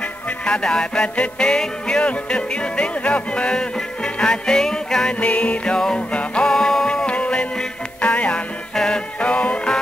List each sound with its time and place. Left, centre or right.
0.5 s music: centre
5.2 s music: left
6.5 s music: centre
7.1 s music: left